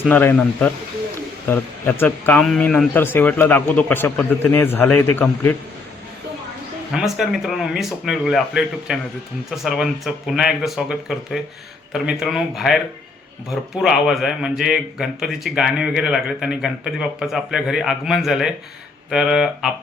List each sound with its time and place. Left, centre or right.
0.0 s a man's voice: centre
6.9 s a man's voice: centre